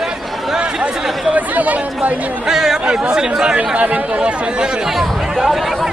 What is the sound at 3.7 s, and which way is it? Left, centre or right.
Speech, right.